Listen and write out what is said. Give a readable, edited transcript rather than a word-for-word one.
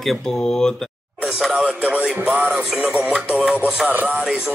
Qué puta. Tercera vez que me disparan, sueño con muerto, veo cosas raras.